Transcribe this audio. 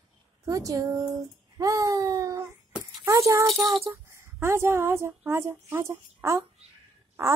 फूचू, हाँ, आजा आजा आजा आजा आजा आजा आजा, आओ।